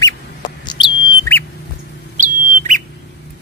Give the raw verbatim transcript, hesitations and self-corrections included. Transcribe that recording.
(no speech)